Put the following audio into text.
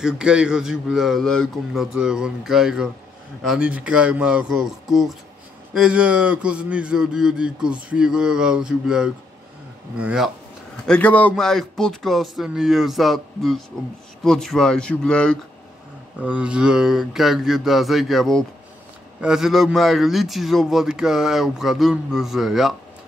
Gekregen, super leuk om dat gewoon te krijgen. Ja, niet te krijgen, maar gewoon gekocht. Deze kost niet zo duur, die kost €4, super leuk. Nou, ja. Ik heb ook mijn eigen podcast en die staat dus op Spotify, super leuk. Dus kijk ik daar zeker even op. Er zitten ook mijn eigen liedjes op wat ik erop ga doen, dus ja.